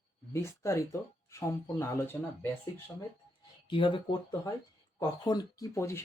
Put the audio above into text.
বিস্তারিত সম্পূর্ণ আলোচনা, বেসিক সমেত কীভাবে করতে হয়, কখন কি পজিশন।